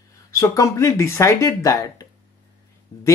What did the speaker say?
So company decided that they